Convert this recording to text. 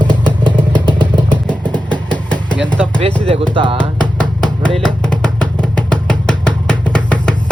ಎಂತ ಬೇಸಿದೆ ಗೊತ್ತಾ? ನೋಡಿ ಇಲ್ಲಿ.